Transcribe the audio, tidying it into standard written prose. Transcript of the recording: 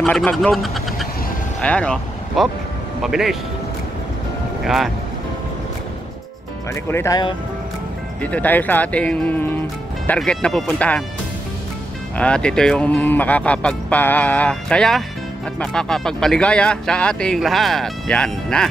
Marimagnom. Ayan oh. Op, mabilis. Ayan. Balik ulit tayo. Dito tayo sa ating target na pupuntahan. At ito yung makakapagpasaya at makakapagpaligaya sa ating lahat. Yan na.